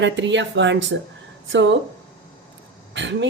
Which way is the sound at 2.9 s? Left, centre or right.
Right.